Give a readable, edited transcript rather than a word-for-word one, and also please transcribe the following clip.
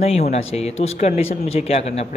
नहीं होना चाहिए। तो उस कंडीशन मुझे क्या करना पड़ेगा।